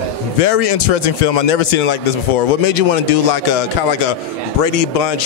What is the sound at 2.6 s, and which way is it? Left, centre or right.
Speech, left.